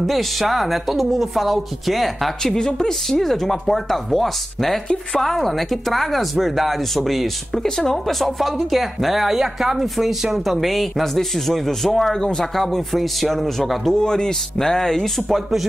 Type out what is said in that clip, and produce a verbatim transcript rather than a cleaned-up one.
Deixar, né, todo mundo falar o que quer, a Activision precisa de uma porta-voz, né, que fala, né, que traga as verdades sobre isso, porque senão o pessoal fala o que quer, né, aí acaba influenciando também nas decisões dos órgãos, acaba influenciando nos jogadores, né, isso pode prejudicar.